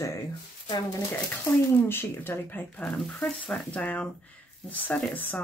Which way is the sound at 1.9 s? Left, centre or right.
Left.